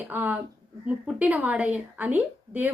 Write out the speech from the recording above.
పుట్టినవాడై అని.